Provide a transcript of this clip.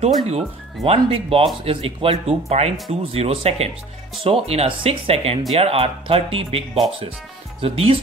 Told you one big box is equal to 0.20 seconds. So in a 6 second there are 30 big boxes. So these